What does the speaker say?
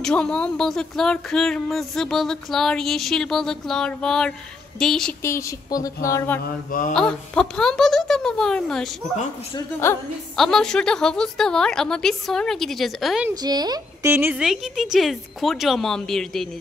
Kocaman balıklar, kırmızı balıklar, yeşil balıklar var. Değişik değişik balıklar var. Papağanlar var. Ah, papağan balığı da mı varmış? Papağan kuşları da var Ah, annesi. ama şurada havuz da var ama biz sonra gideceğiz. Önce denize gideceğiz. Kocaman bir deniz.